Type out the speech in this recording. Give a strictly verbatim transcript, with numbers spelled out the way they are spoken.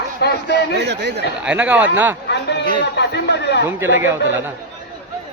आहे ना गावात ना? झूम केलं की तुला ना.